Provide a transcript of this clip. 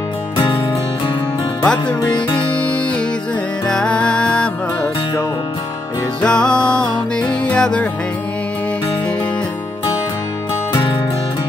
But the reason I must go is on the other hand.